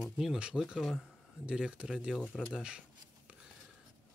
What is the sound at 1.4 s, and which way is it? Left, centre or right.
Speech, centre.